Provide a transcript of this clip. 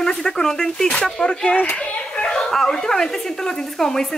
Una cita con un dentista porque últimamente siento los dientes como muy